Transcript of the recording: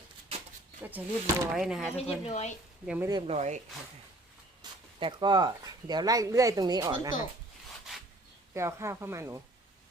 ก็จะเรียบร้อยนะคะ ยังไม่ ทุกคน เรียบร้อย ยังไม่เรียบร้อยนะคะแต่ก็เดี๋ยวไล่เลื่อยตรงนี้ออกนะคะ ฝนตก ไปเอาข้าวเข้ามาหนู